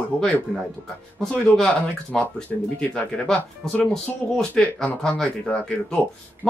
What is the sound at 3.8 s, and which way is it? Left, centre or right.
Speech, centre.